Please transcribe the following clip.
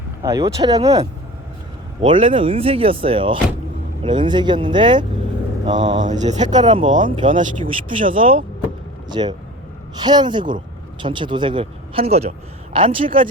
요 차량은 원래는 은색이었어요. 원래 은색이었는데 이제 색깔을 한번 변화시키고 싶으셔서 이제 하얀색으로 전체 도색을 한 거죠. 암칠까지.